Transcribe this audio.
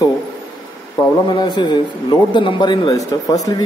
So problem analysis is load the number in register. Firstly, we